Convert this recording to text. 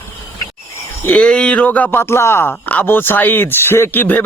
এই রোগা পাতলা আবু সাইদ সে কি ভেবে।